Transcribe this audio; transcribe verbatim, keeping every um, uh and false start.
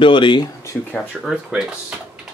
Ability to capture earthquakes.